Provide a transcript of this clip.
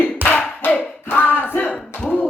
헤이 가슴.